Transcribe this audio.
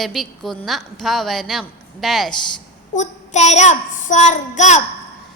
ലഭിക്കുന്ന ഭവനം ഡാഷ്. ഉത്തരം സ്വർഗം.